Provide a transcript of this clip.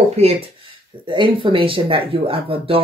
Appropriate information that you have done.